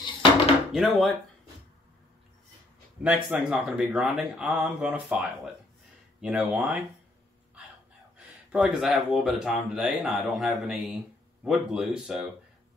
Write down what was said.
You know what? Next thing's not going to be grinding. I'm going to file it. You know why? I don't know. Probably because I have a little bit of time today and I don't have any wood glue, so.